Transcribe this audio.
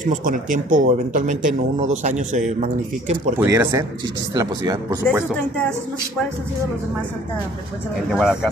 Con el tiempo, eventualmente en 1 o 2 años se magnifiquen, por ejemplo. Pudiera ser, sí existe la posibilidad, por supuesto. De esos 30 sismos, ¿cuáles han sido los de más alta frecuencia? El de Guadalcázar.